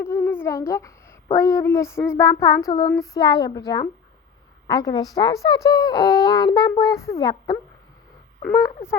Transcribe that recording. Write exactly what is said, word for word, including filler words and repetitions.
İstediğiniz renge boyayabilirsiniz. Ben pantolonunu siyah yapacağım. Arkadaşlar, sadece e, yani ben boyasız yaptım. Ama.